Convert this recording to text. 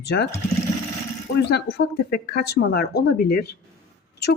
O yüzden ufak tefek kaçmalar olabilir. Çok